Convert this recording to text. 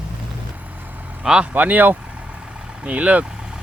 อ่ะวันนี้เอา นี่เลิก